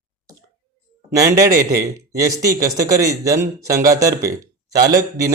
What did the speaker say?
नांदेड येथे ST कष्टकरी जनसंघातर्फे चालक दिन.